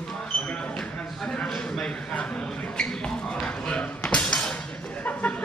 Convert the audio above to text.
I'm going to.